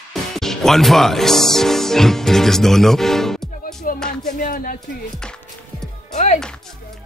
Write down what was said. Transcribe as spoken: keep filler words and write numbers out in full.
One voice. Niggas don't know. Go show man say me on a tree. Oi!